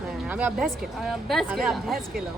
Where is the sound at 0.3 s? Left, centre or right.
Centre.